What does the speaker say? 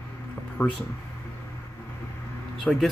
A person. So I guess